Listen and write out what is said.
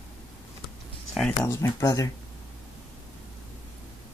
Sorry, that was my brother.